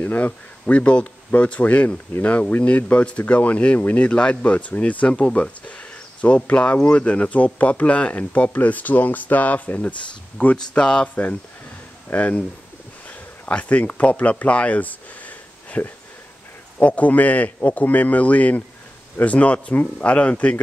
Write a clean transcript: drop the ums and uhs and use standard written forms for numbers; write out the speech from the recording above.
You know, we build boats for him. You know, we need boats to go on him. We need light boats. We need simple boats. It's all plywood and it's all poplar, and poplar is strong stuff and it's good stuff, and I think poplar ply is Okume Marine is not, I don't think.